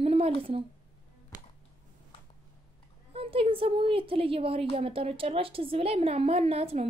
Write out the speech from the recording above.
ምን ማለት ነው? አንተ ግን ሰሞኑን የተለየ ባህሪ እያመጣ ነው። ጭራሽ ትዝ ብላይ ምናምን ማናት ነው።